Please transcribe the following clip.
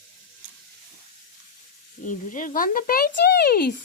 ইঁদুরের গন্ধ পেয়েছিস?